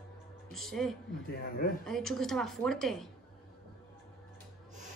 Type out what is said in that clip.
No sé. No tiene nada que ver. Ha dicho que estaba fuerte.